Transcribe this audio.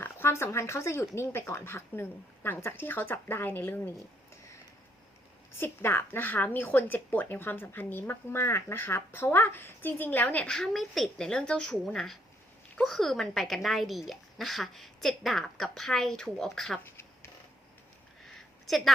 ความสัมพันธ์เขาจะหยุดนิ่งไปก่อนพักหนึ่งหลังจากที่เขาจับได้ในเรื่องนี้10ดาบนะคะ มีคนเจ็บปวดในความสัมพันธ์นี้มาก ๆนะคะ เพราะว่าจริง ๆ แล้วเนี่ยถ้าไม่ติดในเรื่องเจ้าชู้นะ ก็คือมันไปกันได้ดีอะนะคะเจ็ดดาบกับไพ่ Two of Cup เจ็ดดาบ